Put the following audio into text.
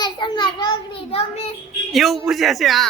એવું પૂછે છે આ.